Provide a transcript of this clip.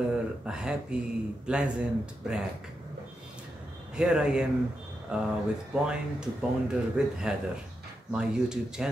A happy, pleasant break. Here I am with Point to Ponder with Haider, my YouTube channel.